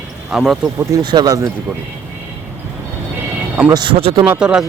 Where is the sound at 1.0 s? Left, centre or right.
Right.